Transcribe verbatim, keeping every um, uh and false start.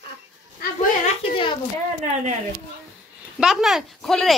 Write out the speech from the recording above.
बादमा खोलेर।